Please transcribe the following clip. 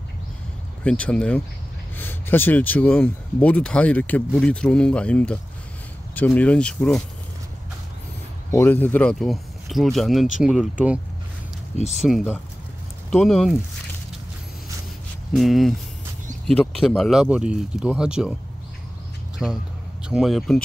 괜찮네요. 사실 지금 모두 다 이렇게 물이 들어오는 거 아닙니다. 지금 이런 식으로 오래되더라도 들어오지 않는 친구들도 있습니다. 또는 이렇게 말라버리기도 하죠. 자, 정말 예쁜.